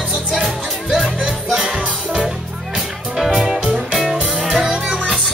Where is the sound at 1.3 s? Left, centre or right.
Right.